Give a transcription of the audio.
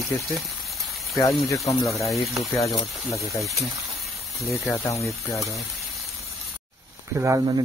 तरीके से। प्याज मुझे कम लग रहा है, एक दो प्याज और लगेगा इसमें, लेके आता हूँ एक प्याज और। फिलहाल मैंने।